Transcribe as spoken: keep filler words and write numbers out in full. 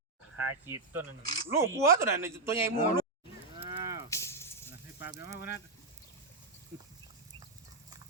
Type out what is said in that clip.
หาขีดต้นนั้น ลูกกัวตัวนั้นตัวใหญ่หมู อ้าวให้ปากเดี๋ยวมาพนัด